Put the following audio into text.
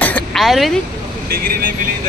Ayurvedic. Degree नहीं मिली।